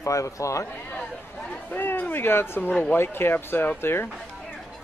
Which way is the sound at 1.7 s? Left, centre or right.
Left.